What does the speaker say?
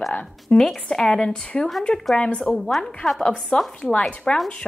Next, add in 200 grams or 1 cup of soft light brown sugar.